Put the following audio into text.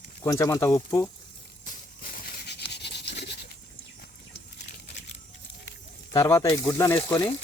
కొంచెం అంత ఉప్పు, తర్వాత ఈ గుడ్లను వేసుకొని.